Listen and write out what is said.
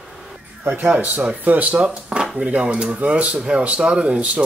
Okay, so first up, I'm going to go in the reverse of how I started and install.